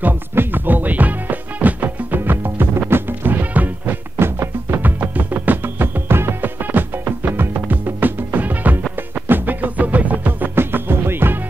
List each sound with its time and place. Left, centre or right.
0.0 s music: right
10.5 s music: right